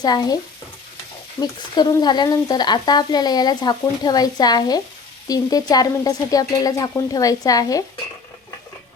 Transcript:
आहे. मिक्स करून झाल्यानंतर आता आपल्याला याला झाकून ठेवायचं आहे. 3 ते 4 मिनिटासाठी आपल्याला झाकून ठेवायचं आहे.